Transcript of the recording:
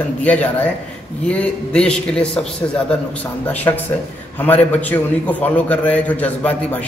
दिया जा रहा है, ये देश के लिए सबसे ज़्यादा नुकसानदा शख्स है। हमारे बच्चे उन्हीं को फॉलो कर रहे हैं जो जज्बाती भाषण।